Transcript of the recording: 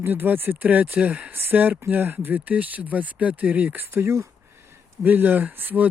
23 серпня 2025 рік. Стою біля свого.